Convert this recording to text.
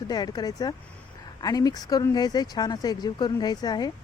Add करायचं आणि mix करून घ्यायचं आहे. छान असं एकजीव करून घ्यायचं आहे.